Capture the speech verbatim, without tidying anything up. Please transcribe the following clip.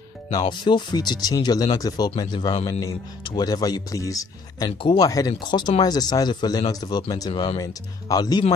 Now feel free to change your Linux development environment name to whatever you please and go ahead and customize the size of your Linux development environment. I'll leave my